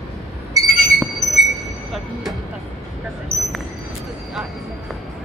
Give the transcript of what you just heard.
Так, так.